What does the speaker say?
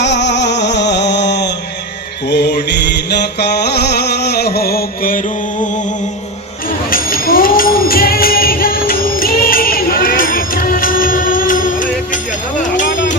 कोणी नका हो करू. ओम जय गंगे माता.